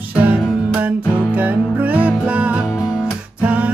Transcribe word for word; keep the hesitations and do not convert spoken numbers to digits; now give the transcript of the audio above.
ฉันมันเท่ากันหรือเปล่า ถ้า